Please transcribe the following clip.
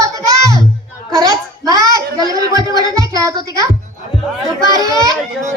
होते का? खरंच? मग गलीमध्ये गोटे गोटे नाही खेळत होती का दुपारी?